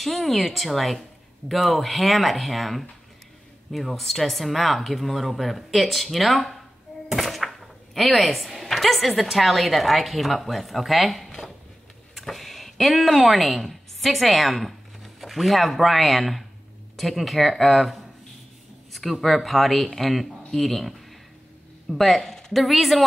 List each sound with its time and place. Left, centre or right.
0.0 s a woman's voice: centre
21.9 s a woman's voice: centre